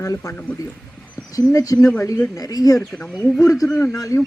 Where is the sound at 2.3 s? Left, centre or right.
Left.